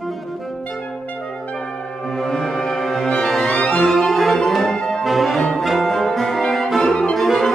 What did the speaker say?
(no speech)